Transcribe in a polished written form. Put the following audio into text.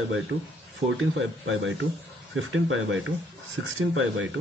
By 2, 14 pi by 2, 15 pi by 2, 16 pi by 2.